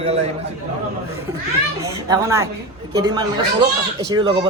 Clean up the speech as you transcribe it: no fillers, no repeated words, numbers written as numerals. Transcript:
একো নাই, কেইদিনমান এনেকৈ চলক, পাছত এচিটো লগাব।